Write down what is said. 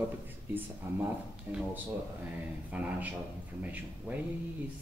Topic is a math and also financial information. Why is